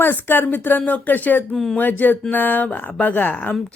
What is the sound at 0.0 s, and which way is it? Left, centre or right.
Speech, left.